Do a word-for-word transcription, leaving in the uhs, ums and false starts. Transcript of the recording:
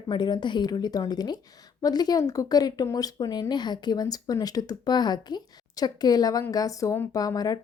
ಮಾಡಿರುವಂಥ ಈರುಳ್ಳಿ ತೊಗೊಂಡಿದ್ದೀನಿ. ಮೊದಲಿಗೆ ಒಂದು ಕುಕ್ಕರ್ ಇಟ್ಟು ಮೂರು ಸ್ಪೂನ್ ಎಣ್ಣೆ ಹಾಕಿ, ಒಂದು ಸ್ಪೂನಷ್ಟು ತುಪ್ಪ ಹಾಕಿ, ಚಕ್ಕೆ, ಲವಂಗ, ಸೋಂಪ, ಮರಾಠ.